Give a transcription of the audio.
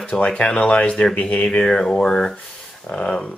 To like analyze their behavior or